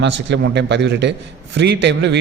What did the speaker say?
செக்ஷனில் 3 time பதிவிட்டுட்டு free டைமில்.